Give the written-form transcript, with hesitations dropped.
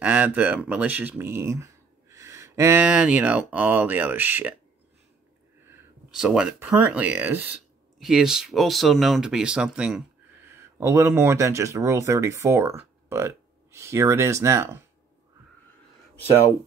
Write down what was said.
Add the malicious meme. And, you know, all the other shit. So what it currently is, he is also known to be something a little more than just Rule 34, but here it is now. So,